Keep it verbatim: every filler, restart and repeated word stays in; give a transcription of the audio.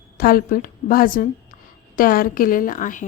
थालपीठ भाजून तयार केलेलं आहे.